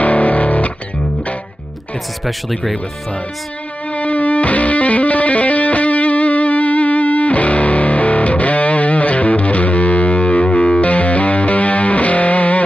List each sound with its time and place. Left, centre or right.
0.0 s music: left
2.2 s speech: centre
3.9 s music: left